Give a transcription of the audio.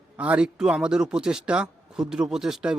আর একটু আমাদেরও প্রচেষ্টা, ক্ষুদ্র প্রচেষ্টায়।